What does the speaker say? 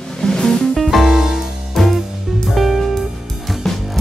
(no speech)